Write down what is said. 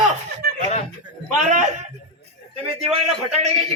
महाराज, तुम्ही दिवाळीला फटाकडे घ्यायची.